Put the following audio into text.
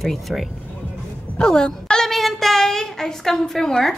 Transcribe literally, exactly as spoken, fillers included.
Three three. Oh well. Hola mi gente! I just got home from work.